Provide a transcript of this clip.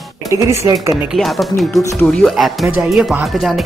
Category select करने के लिए आप अपनी YouTube studio app में जाइए। वहाँ पे जाने।